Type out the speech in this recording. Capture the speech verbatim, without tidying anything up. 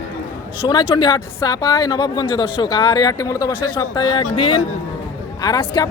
সোনাইচন্ডী হাট, চাঁপাই নবাবগঞ্জে দর্শক। আর এই হাটটি মূলত বসে সপ্তাহে একদিন। আর আজকে।